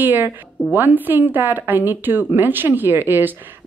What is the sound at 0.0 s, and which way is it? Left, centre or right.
Speech, right.